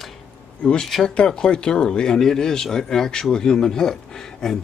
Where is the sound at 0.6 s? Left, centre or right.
Centre.